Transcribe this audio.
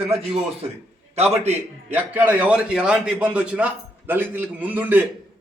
GO వస్తుంది. కాబట్టి ఎక్కడ ఎవరికి ఎలాంటి ఇబ్బంది వచ్చినా దళితులకు ముందుండే.